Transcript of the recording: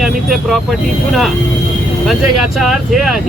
आणि ते प्रॉपर्टी पुन्हा, म्हणजे याचा अर्थ हे आहे.